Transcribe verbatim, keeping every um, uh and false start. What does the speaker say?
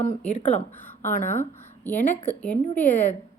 இருக்கலாம். ஆனால் எனக்கு என்னுடைய.